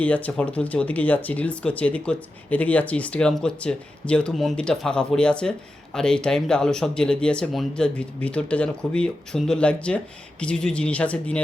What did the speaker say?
যাচ্ছে, ফটো তুলছে, ওদিকে যাচ্ছে, রিলস করছে, এদিক করছে, এদিকে যাচ্ছে, ইনস্টাগ্রাম করছে। যেহেতু মন্দিরটা ফাঁকা পড়ে আছে আর এই টাইমটা আলো সব জ্বেলে দিয়েছে, মন্দিরটার ভিতরটা যেন খুবই সুন্দর লাগছে। কিছু কিছু জিনিস আছে দিনের।